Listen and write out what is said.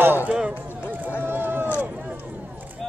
Go.